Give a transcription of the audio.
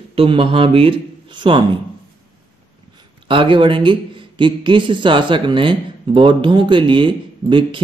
तो महावीर स्वामी। आगे बढ़ेंगे कि किस शासक ने बौद्धों के लिए